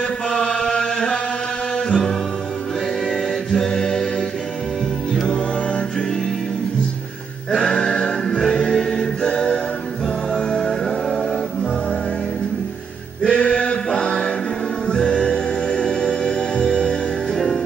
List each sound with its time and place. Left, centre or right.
0.3 s chant: centre
1.9 s music: centre
3.1 s a capella: centre
7.5 s music: centre
9.2 s music: left
10.5 s music: centre
13.2 s a sound: left
14.9 s music: centre